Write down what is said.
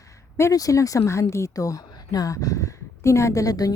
Meron silang samahan dito na dinadala doon.